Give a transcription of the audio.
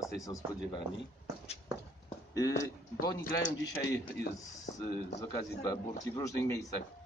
Są spodziewani. Bo oni grają dzisiaj z okazji Barbórki w różnych miejscach.